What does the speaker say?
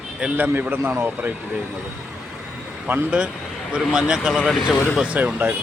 എല്ലാം ഇവിടെ നിന്നാണ് ഓപ്പറേറ്റ് ചെയ്യുന്നത്. പണ്ട് ഒരു മഞ്ഞ കളറടിച്ച ഒരു ബസ്സേ ഉണ്ടായിരുന്നു.